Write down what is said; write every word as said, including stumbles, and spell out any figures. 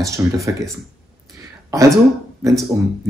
Schon wieder vergessen. Also, wenn es um